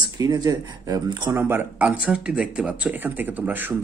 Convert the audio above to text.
স্ক্রিনে যে খ নাম্বার আনসারটি দেখতে পাচ্ছ, এখান থেকে তোমরা সুন্দর।